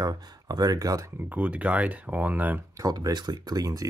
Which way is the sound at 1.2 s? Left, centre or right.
Centre.